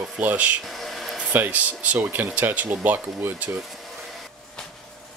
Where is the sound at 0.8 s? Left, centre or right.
Centre.